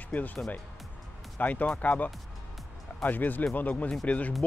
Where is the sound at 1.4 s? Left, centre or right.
Left.